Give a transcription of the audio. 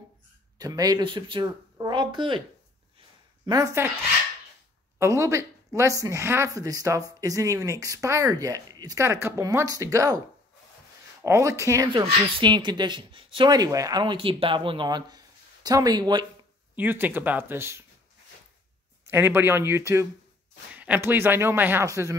Tomato soups are all good. Matter of fact, a little bit less than half of this stuff isn't even expired yet. It's got a couple months to go. All the cans are in pristine condition. So anyway, I don't want to keep babbling on. Tell me what you think about this. Anybody on YouTube? And please, I know my house isn't